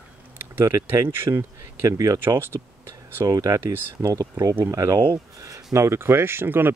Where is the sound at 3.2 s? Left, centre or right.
Right.